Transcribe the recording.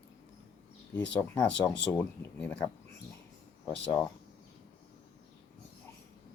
ปี 2520 นี่นะครับพศ.